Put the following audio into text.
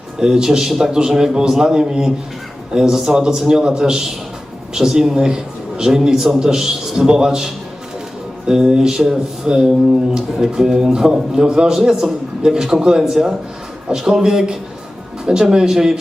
Cieszy się tak dużym jakby uznaniem i została doceniona też przez innych, że inni chcą też spróbować się w, jakby, no, nie ukrywam, że jest to jakaś konkurencja, aczkolwiek będziemy się jej